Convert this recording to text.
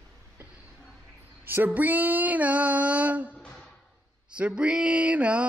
Sabrina! Sabrina!